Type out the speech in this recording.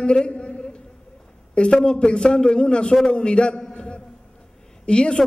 Estamos pensando en una sola unidad. Y eso